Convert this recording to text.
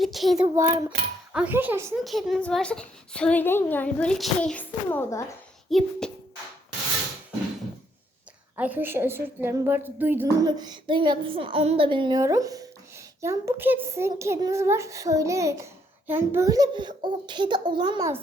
Kedi var mı? Arkadaşlar, sizin kediniz varsa söyleyin yani. Böyle keyifsiz mi o da? Yip. Arkadaşlar, özür dilerim. Bu arada duydunuz mu duymuyor musun onu da bilmiyorum. Yani bu kedi, sizin kediniz varsa söyleyin. Yani böyle bir o kedi olamaz.